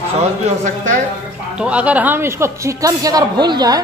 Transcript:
Sauce भी हो सकता है। तो अगर हम इसको चिकन के अगर भूल जाएं।